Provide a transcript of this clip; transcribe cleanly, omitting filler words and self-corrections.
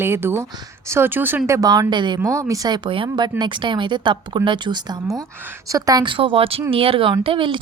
లేదు. సో చూసుంటే బాగుండేదేమో, మిస్ అయిపోయాం. But next time అయితే తప్పకుండా చూస్తాము. So thanks for watching. నియర్గా ఉంటే వెళ్ళి.